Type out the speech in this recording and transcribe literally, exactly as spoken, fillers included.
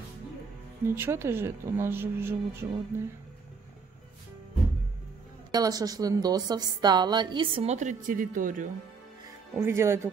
Ничего ты же, у нас же живут животные. Ела шашлындоса, встала и смотрит территорию. Увидела эту.